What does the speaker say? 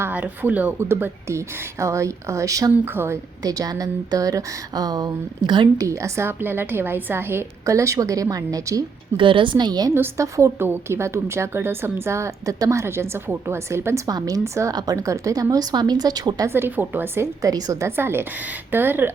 हार, फुलं, उदबत्ती, शंख, त्याच्यानंतर घंटी असं आपल्याला ठेवायचं आहे. कलश वगैरे मांडण्याची गरज नाही आहे. नुसता फोटो किंवा तुमच्याकडं समजा दत्त महाराजांचा फोटो असेल, पण स्वामींचं आपण करतोय त्यामुळे स्वामींचा छोटा जरी फोटो असेल तरीसुद्धा चालेल. तर.